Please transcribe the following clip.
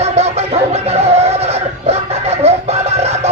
บอกไม่ถูกเหมือนกันโอ้โหนะครับรักกันแต่ผมมา